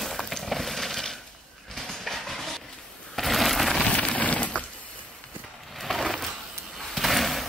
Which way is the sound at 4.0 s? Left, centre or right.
Left.